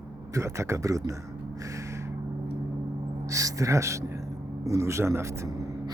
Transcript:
Była taka brudna. Strasznie unurzana w tym.